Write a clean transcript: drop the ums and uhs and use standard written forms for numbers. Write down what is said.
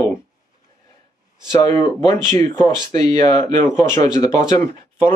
So once you cross the little crossroads at the bottom, follow